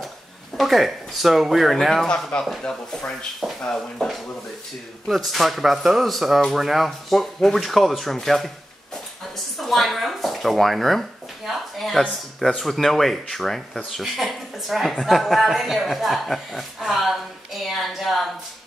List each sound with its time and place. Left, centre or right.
0.6 s speech: centre
9.6 s speech: centre